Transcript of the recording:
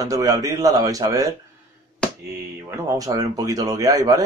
Voy a abrirla, la vais a ver. Y bueno, vamos a ver un poquito lo que hay, ¿vale?